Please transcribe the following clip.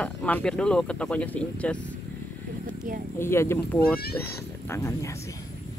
Mampir dulu ke tokonya si Inces. Jemput ya. Iya, jemput. Tangannya sih.